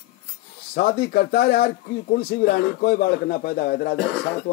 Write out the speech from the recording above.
शादी करता रहा यार, कौन सी भी रानी कोई बालक ना पैदा हुआ। राजा सातवां।